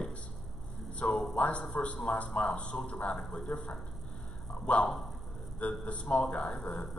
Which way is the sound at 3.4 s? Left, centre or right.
Left.